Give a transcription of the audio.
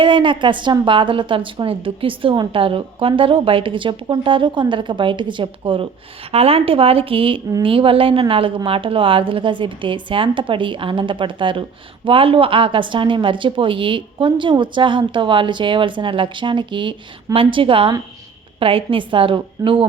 ఏదైనా కష్టం బాధలు తలుచుకొని దుఃఖిస్తూ ఉంటారు. కొందరు బయటకు చెప్పుకుంటారు, కొందరికి బయటకు చెప్పుకోరు. అలాంటి వారికి నీ వల్లైన నాలుగు మాటలు ఆర్దులుగా చెబితే శాంతపడి ఆనందపడతారు. వాళ్ళు ఆ కష్టాన్ని మర్చిపోయి కొంచెం ఉత్సాహంతో వాళ్ళు చేయవలసిన లక్ష్యానికి మంచిగా ప్రయత్నిస్తారు. నువ్వు.